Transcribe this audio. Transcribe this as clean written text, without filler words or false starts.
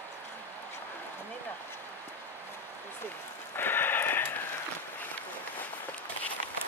Nina.